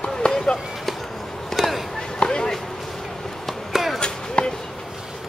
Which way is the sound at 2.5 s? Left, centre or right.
Centre.